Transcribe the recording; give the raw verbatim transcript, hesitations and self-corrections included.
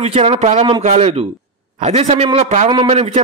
విచారణ ప్రారంభం కాలేదు. అదే సమయంలో ప్రారంభమైన విచారణ.